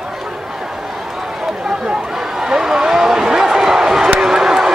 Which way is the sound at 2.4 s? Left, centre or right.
Centre.